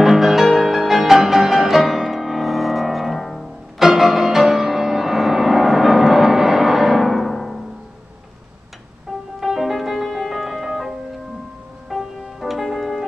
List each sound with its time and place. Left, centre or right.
0.0 s music: centre
9.4 s music: centre
11.9 s music: centre